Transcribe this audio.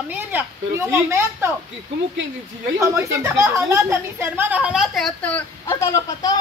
Familia, ni un momento. ¿Cómo que si ella como hiciste vos, jalaste a mis hermanas, jalaste hasta los patojos.